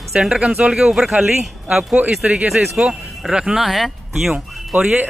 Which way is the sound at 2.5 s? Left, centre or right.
Centre.